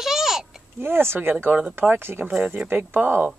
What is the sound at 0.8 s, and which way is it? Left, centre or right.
Speech, right.